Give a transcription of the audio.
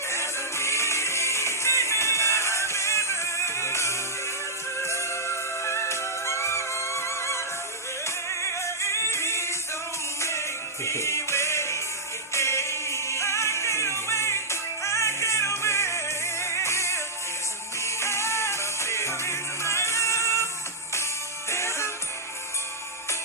There's a meeting in my bedroom. Please don't make me wait. I can't wait. I can't wait. There's a meeting in my bedroom. There's a